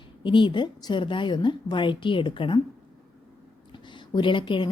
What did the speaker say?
ഇനി ഇത് ചെറുതായി ഒന്ന് വഴറ്റിയെടുക്കണം. ഉരുളക്കിഴങ്ങ്.